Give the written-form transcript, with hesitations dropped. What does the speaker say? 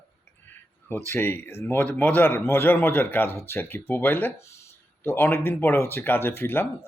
হচ্ছে এই মজার মজার মজার কাজ হচ্ছে আর কি মোবাইলে। তো অনেকদিন পরে হচ্ছে কাজে ফিরলাম।